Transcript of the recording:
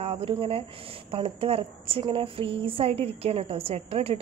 എല്ലാവരും ഇങ്ങനെ തണുത്ത് വിറച്ചിങ്ങനെ ഫ്രീസായിട്ട് ഇരിക്കുകയാണ് കേട്ടോ. സ്വെറ്റർ ഇട്ടിട്ട്.